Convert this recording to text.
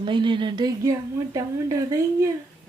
મહિનાના થઈ ગયા, મોટા મોટા થઈ ગયા.